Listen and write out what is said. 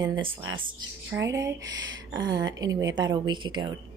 In this last Friday, anyway, about a week ago.